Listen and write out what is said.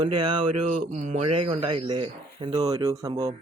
അവന്റെ ആ ഒരു മുഴയൊക്കെ ഉണ്ടായില്ലേ, എന്തോ ഒരു സംഭവം.